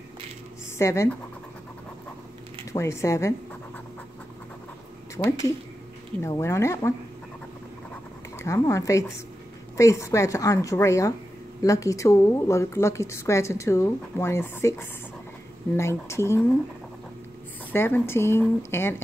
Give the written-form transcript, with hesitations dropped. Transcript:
7, 27, 20. No win on that one. Come on, Faith Scratcher Andrea. Lucky tool, lucky scratching tool. 1 and 6, 19, 17, and